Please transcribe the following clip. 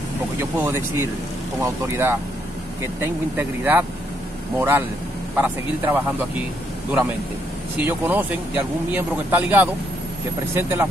Porque yo puedo decir con autoridad que tengo integridad moral para seguir trabajando aquí duramente. Si ellos conocen de algún miembro que está ligado, que presente la